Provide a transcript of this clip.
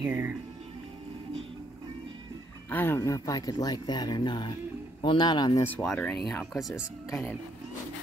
Here. I don't know if I could like that or not. Well, not on this water anyhow, because it's kind of